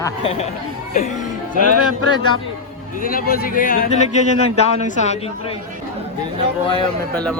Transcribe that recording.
Ano ba yan, pre? Dito na po si Kuya. Ba't nilagyan niya ng dahon ng saging, pre? Dito na po kayo, may palaman.